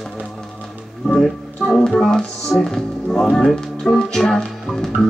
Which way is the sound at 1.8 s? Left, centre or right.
Centre.